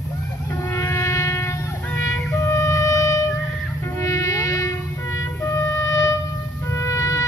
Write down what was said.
(no speech)